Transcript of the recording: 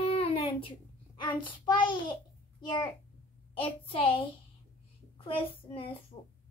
And Spider, it's a Christmas.